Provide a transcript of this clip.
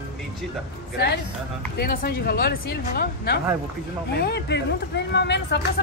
Medida. Grande. Sério? Uhum. Tem noção de valor assim, ele falou? Não? Ah, eu vou pedir mais ou menos. É, pergunta pra ele mais ou menos, só pra saber.